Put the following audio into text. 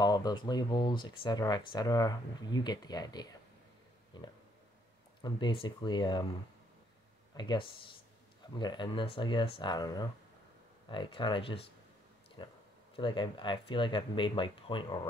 All of those labels, etc., etc. You get the idea. You know, I'm basically, I guess I'm gonna end this, I guess. I don't know. I kind of just, you know, I feel like I've made my point already.